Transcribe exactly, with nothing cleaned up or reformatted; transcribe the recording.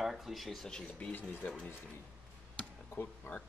Cliche such as bee's knees, that needs to be a quote mark.